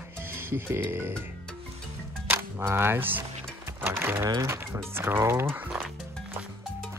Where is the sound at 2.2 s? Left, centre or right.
Right.